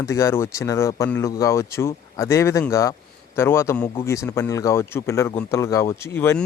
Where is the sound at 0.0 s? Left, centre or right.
Centre.